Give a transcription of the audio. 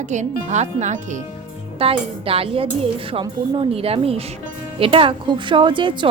থাকেন ভাত না খেয়ে, তাই ডালিয়া দিয়ে সম্পূর্ণ নিরামিষ এটা খুব সহজে।